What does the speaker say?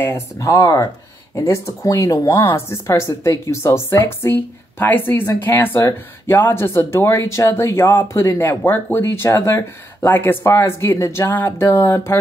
Fast and hard. And it's the Queen of Wands. This person think you so sexy. Pisces and Cancer, y'all just adore each other. Y'all put in that work with each other. Like as far as getting the job done,